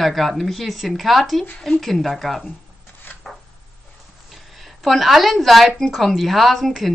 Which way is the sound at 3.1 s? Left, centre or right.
Left.